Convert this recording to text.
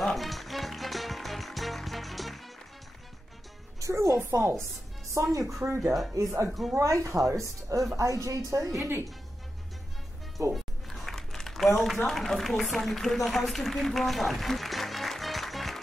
True or false? Sonia Kruger is a great host of AGT. Indy. False. Well done. Of course, Sonia Kruger, host of Big Brother.